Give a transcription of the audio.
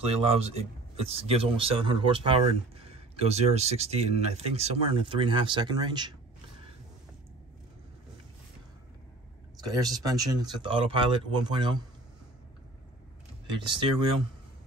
Allows it gives almost 700 horsepower and goes 0 to 60 in I think somewhere in the 3.5 second range. It's got air suspension. It's got the autopilot 1.0. Here's the steering wheel.